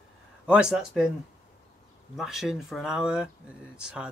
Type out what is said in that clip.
Alright, so that's been mashing for an hour. It's had